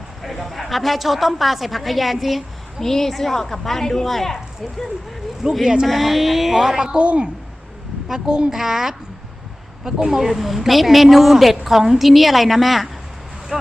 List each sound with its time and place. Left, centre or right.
0.2 s a woman's voice: centre
5.4 s a woman's voice: centre
5.8 s a woman's voice: centre
7.0 s a woman's voice: right
8.4 s a woman's voice: centre